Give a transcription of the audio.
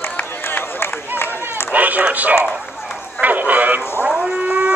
The shortstop, Elvin.